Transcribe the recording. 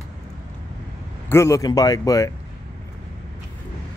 Good looking bike, but